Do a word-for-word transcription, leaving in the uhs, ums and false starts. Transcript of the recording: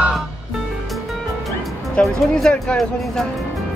자, 우리 손인사 할까요? 손인사.